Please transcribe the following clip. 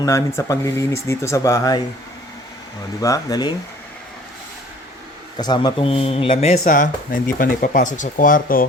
Namin sa paglilinis dito sa bahay. O, di ba? Galing. Kasama tong lamesa na hindi pa naipapasok sa kwarto.